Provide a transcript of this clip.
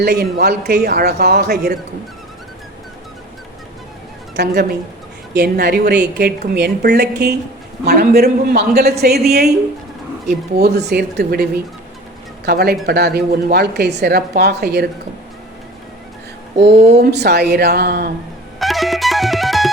பிள்ளையின் வாழ்க்கை அழகாக இருக்கும். தங்கமே, என் அறிவுரையை கேட்கும் என் பிள்ளைக்கு மனம் விரும்பும் மங்கள செய்தியை இப்போது சேர்த்து விடுவி. கவலைப்படாதே, உன் வாழ்க்கை சிறப்பாக இருக்கும். ஓம் சாய்ராம்.